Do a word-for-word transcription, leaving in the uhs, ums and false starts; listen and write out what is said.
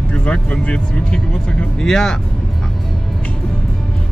Gesagt, wann sie jetzt wirklich Geburtstag hat? Ja.